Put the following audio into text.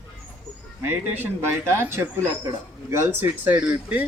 Meditation బయట, చెప్పులు అక్కడ. గర్ల్స్ ఇటు సైడ్ విప్పి.